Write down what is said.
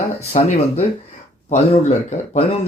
சனி வந்து 11ல் இருக்கார். 11.